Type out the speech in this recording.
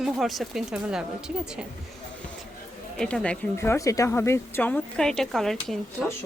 WhatsApp কিন্তু available, ঠিক আছে? এটা দেখেন ভিউয়ার্স, এটা হবে চমৎকার এটা কালার কিন্তু।